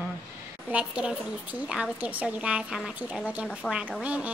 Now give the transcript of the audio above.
Let's get into these teeth. I always show you guys how my teeth are looking before I go in.